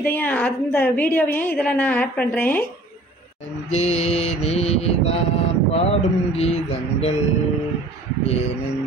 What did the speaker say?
இதையும் அந்த வீடியோவையும் இதில் நான் ஆட் பண்ணுறேன். நெஞ்சே நீதான் பாடும் கீதங்கள். ஏ.